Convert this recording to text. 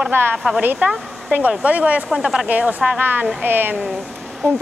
Cuerda favorita. Tengo el código de descuento para que os hagan un